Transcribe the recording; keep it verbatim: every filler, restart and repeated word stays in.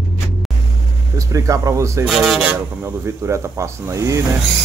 Vou explicar pra vocês aí, galera. O caminhão do Vituré tá passando aí, né?